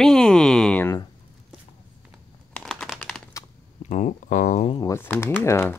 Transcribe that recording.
Green. Oh, what's in here?